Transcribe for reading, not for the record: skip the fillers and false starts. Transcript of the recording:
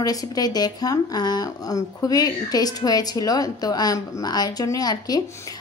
রেসিপিটাই দেখাম, খুবই টেস্ট হয়েছিল। তো এর জন্যই আর কি।